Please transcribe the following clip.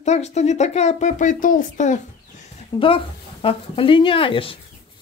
Так что не такая Пеппа и толстая. Да, а линяешь.